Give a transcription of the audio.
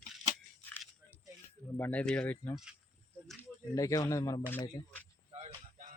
మన బండి అయితే ఈడ పెట్టినాం. ఎండకే ఉన్నది మన బండి అయితే.